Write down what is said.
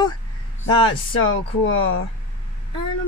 That's so cool. And